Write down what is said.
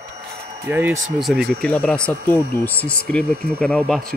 E é isso, meus amigos. Aquele abraço a todos. Se inscreva aqui no canal Bart.